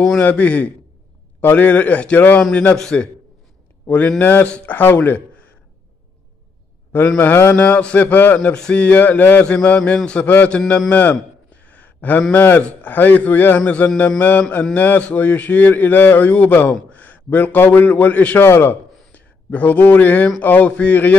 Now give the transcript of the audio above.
به، قليل الاحترام لنفسه وللناس حوله. فالمهانة صفة نفسية لازمة من صفات النمام. هماز، حيث يهمز النمام الناس ويشير إلى عيوبهم بالقول والإشارة بحضورهم أو في غيابهم.